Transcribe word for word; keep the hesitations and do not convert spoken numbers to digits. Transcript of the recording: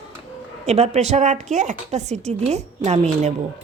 এবার প্রেশার আটকে একটা সিটি দিয়ে নামিয়ে নেব।